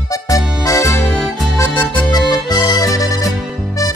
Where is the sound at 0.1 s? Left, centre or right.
Left.